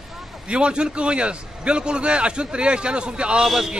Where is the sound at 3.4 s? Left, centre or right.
Centre.